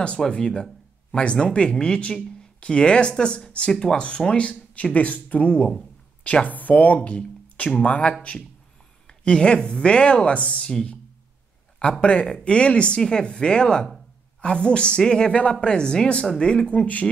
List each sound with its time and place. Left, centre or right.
0.3 s speech: left
4.4 s speech: left
9.0 s speech: left
12.0 s speech: left
16.7 s speech: left